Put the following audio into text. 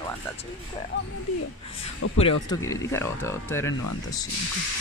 Oh mio Dio. Oppure 8 kg di carote, 8,95 euro.